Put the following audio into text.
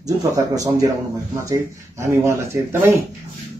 जुन प्रकारको सम्झेर आउनुभएकोमा चाहिँ हामी उहाँलाई चाहिँ एकदमै।